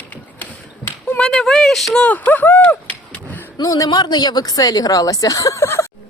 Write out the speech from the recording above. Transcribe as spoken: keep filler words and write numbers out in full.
У мене вийшло! Ху-ху! Ну, не марно я в Excel гралася.